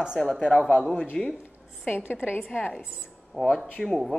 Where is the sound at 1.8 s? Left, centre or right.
Left.